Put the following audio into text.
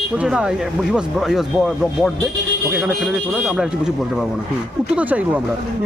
বলছে না, he was brought dead, ওকে এখানে ফেলে দিয়ে চলে গেছে, আমরা কিছু বলতে পারবো না। উত্তর তো চাইবো আমরা।